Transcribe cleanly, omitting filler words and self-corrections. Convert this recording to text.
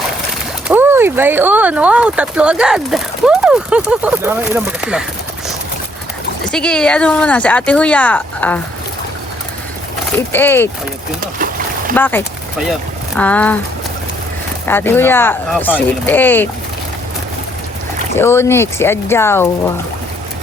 Uy, bayon. Wow, tatlo agad. Woo! Kailangan ilan ba sila? Sige, ano muna, si Ate Huya. Ah. Si 88. Payat yun ah. Bakit? Payat. Ah. Si Ate Huya, si 88. Si Onyx, si Adjaw.